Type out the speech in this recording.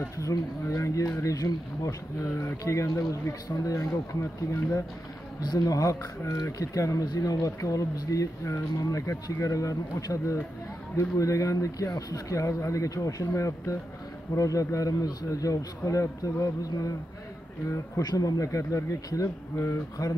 Tuzum, yangi rejim kelganda, O'zbekistonda yangi hukumat kelganda bizni nohaq ketganimizni inobatga olib, bizga mamlakat chegaralarini ochadi deb o'ylagandikki, afsuski, haligacha ochilmayapti. Murojaatlarimiz javobsiz qolyapti va biz mana qo'shni mamlakatlarga kelib.